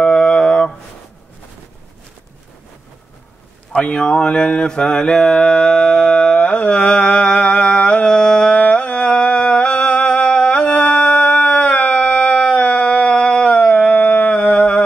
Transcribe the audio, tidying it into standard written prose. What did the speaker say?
حي على الفلاح.